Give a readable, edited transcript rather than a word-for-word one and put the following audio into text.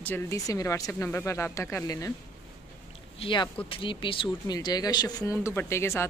जल्दी से मेरे व्हाट्सएप नंबर पर राब्ता कर लेना। ये आपको 3 पीस सूट मिल जाएगा शिफॉन दुपट्टे के साथ।